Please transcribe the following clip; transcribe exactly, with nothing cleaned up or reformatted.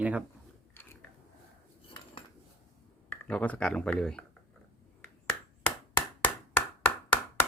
นะครับ เราก็สกัดลงไปเลย